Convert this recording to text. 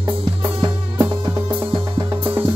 (no speech)